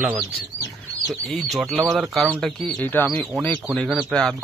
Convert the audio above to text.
বাজছে। তো এই জটলা বাঁধার কারণটা কি, এইটা আমি অনেকক্ষণ এখানে প্রায় আধ